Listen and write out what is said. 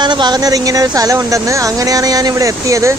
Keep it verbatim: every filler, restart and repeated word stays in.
ആണ് പറഞ്ഞത് ഇങ്ങനെ ഒരു സ്ഥലമുണ്ടെന്ന്. അങ്ങനെയാണ് ഞാൻ ഇവിടെ എത്തിയത്.